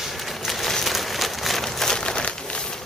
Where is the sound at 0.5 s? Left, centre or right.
Centre.